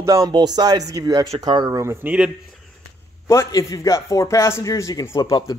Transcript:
Down both sides to give you extra cargo room if needed. But if you've got four passengers, you can flip up the